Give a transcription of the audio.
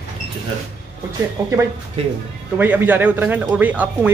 Okay okay भाई, ठीक है। तो भाई अभी जा रहे हैं उत्तराखंड और भाई आपको वहीं।